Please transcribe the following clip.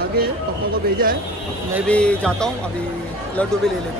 आगे पापा को भेजा है, मैं भी जाता हूँ अभी, लड्डू भी ले लेता।